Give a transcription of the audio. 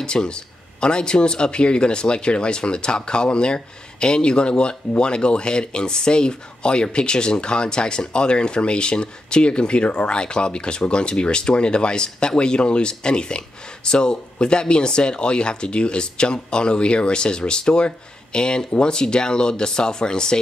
iTunes. On iTunes up here, you're going to select your device from the top column there, and you're going to want to go ahead and save all your pictures and contacts and other information to your computer or iCloud, because we're going to be restoring the device. That way you don't lose anything. So with that being said, all you have to do is jump on over here where it says restore, and once you download the software and save